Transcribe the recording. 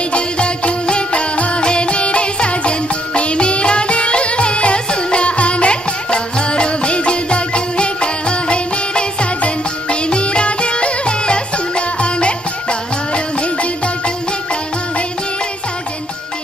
जुदा क्यों है, कहाँ है मेरे साजन, ये मेरा दिल है या सुना आंगन। बहारों में जुदा क्यों है, कहाँ है मेरे साजन, ये मेरा दिल है या सुना आंगन। बहारों में जुदा क्यों है, कहाँ है मेरे साजन।